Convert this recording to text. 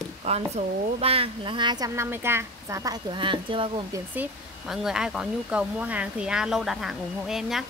Còn số 3 là 250k, giá tại cửa hàng chưa bao gồm tiền ship. Mọi người ai có nhu cầu mua hàng thì alo đặt hàng ủng hộ em nhé.